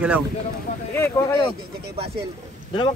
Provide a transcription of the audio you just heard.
Galaw. Sige, kuha kayo. Kay Basil. Dalawang.